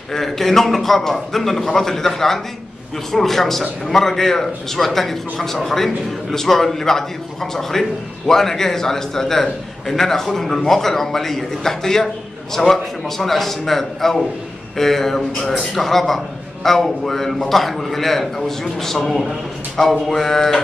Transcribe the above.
كأنهم نقابة ضمن النقابات اللي داخله عندي. يدخلوا الخمسة، المرة الجاية الأسبوع الثاني يدخلوا خمسة اخرين، الأسبوع اللي بعديه يدخلوا خمسة اخرين، وأنا جاهز على استعداد ان أنا أخذهم للمواقع العماليه التحتية، سواء في مصانع السماد أو الكهرباء أو المطاحن والغلال أو الزيوت والصابون أو.